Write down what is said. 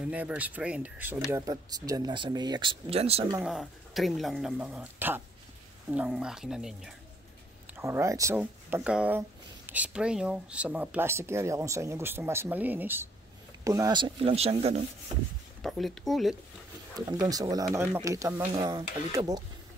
Never spray in there. So dapat dyan lang sa mga trim lang ng mga top ng makina ninyo. Alright, so pagka spray nyo sa mga plastic area kung saan nyo gusto mas malinis, punasan nyo lang siyang ganun. Paulit-ulit hanggang sa wala na kayong makita mga alikabok.